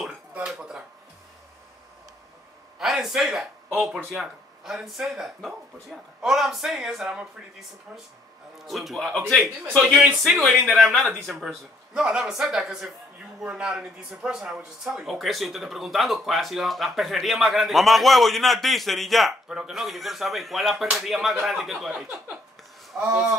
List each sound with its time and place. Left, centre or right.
0.5 s speech: centre
2.8 s a man's voice: centre
22.9 s speech: centre